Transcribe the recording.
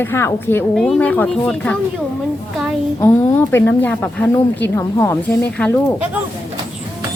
ค่ะ โอเคโอ้แม่ขอโทษค่ะ มีสีส้มอยู่มันไกล อ๋อ เป็นน้ำยาปรับผ้านุ่มกลิ่นหอมๆใช่ไหมคะลูก แล้วก็